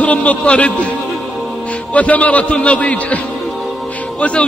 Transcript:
مضطرد وثمرة نضيجة. وزوج.